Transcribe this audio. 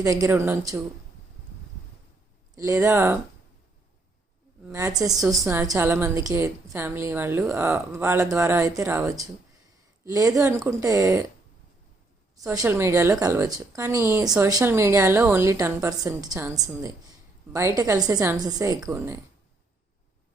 దగ్గర ఉండొచ్చు, లేదా మ్యాచెస్ చూస్తున్నారు చాలామందికి ఫ్యామిలీ వాళ్ళు, వాళ్ళ ద్వారా అయితే రావచ్చు. లేదు అనుకుంటే సోషల్ మీడియాలో కలవచ్చు. కానీ సోషల్ మీడియాలో ఓన్లీ 10% ఛాన్స్ ఉంది, బయట కలిసే ఛాన్సెస్ ఎక్కువ ఉన్నాయి.